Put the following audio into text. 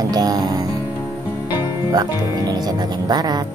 Ada waktu Indonesia bagian Barat.